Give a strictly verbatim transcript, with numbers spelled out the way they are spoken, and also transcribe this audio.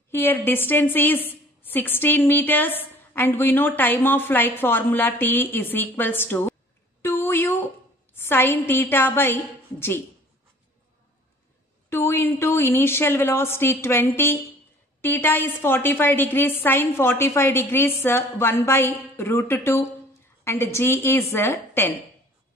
Here distance is sixteen meters and we know time of flight formula T is equals to two u sin theta by g. two into initial velocity twenty, theta is forty-five degrees, sin forty-five degrees one by root two and g is ten.